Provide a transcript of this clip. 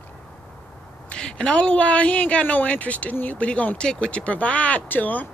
And all the while, he ain't got no interest in you, but he going to take what you provide to him.